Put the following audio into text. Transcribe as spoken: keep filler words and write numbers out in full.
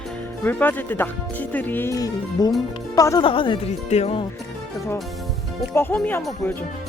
물 빠질 때 낙지들이 몸 빠져나가는 애들이 있대요. 그래서 오빠 호미 한번 보여줘.